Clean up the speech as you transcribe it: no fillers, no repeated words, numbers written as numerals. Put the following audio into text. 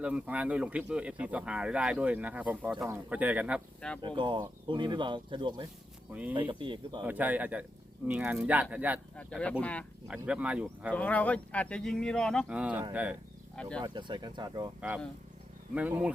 เริ่มทำงานด้วยลงคลิปด้วย FC ต้องหารายได้ด้วยนะครับผมก็ต้องเข้าใจกันครับ ครับผม แล้วก็พรุ่งนี้พี่บ่าวสะดวกไหม วันนี้ ไปกับพี่เอกหรือเปล่า เออใช่อาจจะมีงานญาติญาติ อาจจะแวะมา อาจจะแวะมาอยู่ครับ ส่วนของเราก็อาจจะยิงนี่รอเนาะ เออใช่ อาจจะ เราก็อาจจะใส่กันศาสตร์รอ ครับ เออ ไม่มูล